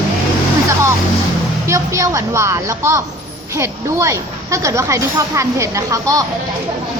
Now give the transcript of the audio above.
มันจะออก เปรี้ยวๆหวานๆแล้วก็เผ็ดด้วย ถ้าเกิดว่าใครที่ชอบทานเผ็ดนะคะ ก็